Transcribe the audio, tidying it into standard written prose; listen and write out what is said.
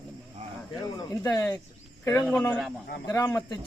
இந்த கிழங்குணம் கிராமத்தை.